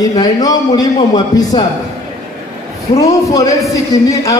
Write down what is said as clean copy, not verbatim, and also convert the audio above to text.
Na ino mulimo mwabisama. Through forensic ni.